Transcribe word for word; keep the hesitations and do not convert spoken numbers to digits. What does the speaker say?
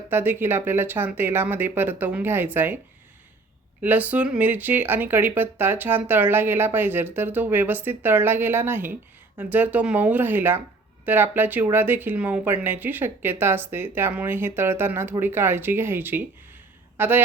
देखील आपल्याला छान तेलामध्ये परतवून घ्यायचा आहे. लसूण, मिरची आणि कढीपत्ता छान तळला गेला पाहिजे. तर तो व्यवस्थित तळला गेला नाही, जर तो मऊ राहिला तर आपला चिवडा देखील मऊ पडण्याची शक्यता असते. त्यामुळे हे तळताना थोडी काळजी घ्यायची. आता.